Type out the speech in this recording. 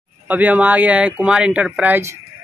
अभी हम आ गए हैं कुमार इंटरप्राइज।